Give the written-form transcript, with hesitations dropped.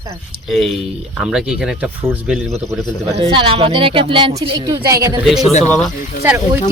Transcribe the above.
এই আমরা কি এখানে একটা ফ্রুটস ভ্যালির মতো করে ফেলতে পারি? স্যার, আমাদের একটা প্ল্যান ছিল, একটু জায়গা দেন। দেখে শোনো তো বাবা। স্যার, ওই।